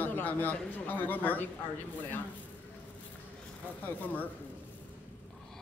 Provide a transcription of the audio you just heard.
你看没有？它会关门。 20斤不了。它会关门。